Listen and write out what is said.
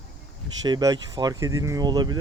Şey belki fark edilmiyor olabilir.